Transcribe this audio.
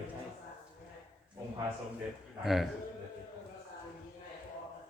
องค์พระสมเด็จที่หลังที่สุดในประเทศไทย